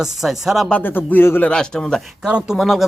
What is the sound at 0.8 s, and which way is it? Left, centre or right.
Speech, left.